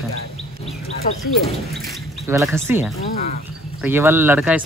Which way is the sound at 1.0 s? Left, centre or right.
Left.